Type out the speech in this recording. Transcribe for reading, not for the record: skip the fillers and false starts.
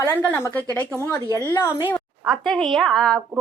பலன்கள் நமக்கு கிடைக்குமோ அது எல்லாமே அத்தகைய.